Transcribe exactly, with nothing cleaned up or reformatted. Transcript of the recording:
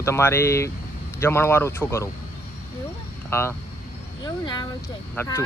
તમારે જમણવાર ઓછું કરો. એવું? હા. એવું ના હોય છે. સાચું.